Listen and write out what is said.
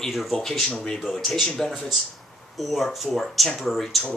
Either vocational rehabilitation benefits or for temporary total